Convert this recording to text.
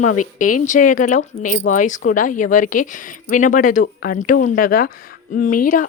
అవి ఏం చేయగలవు, నీ వాయిస్ కూడా ఎవరికి వినబడదు అంటూ ఉండగా మీరా.